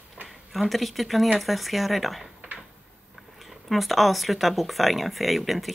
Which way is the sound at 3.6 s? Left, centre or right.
Centre.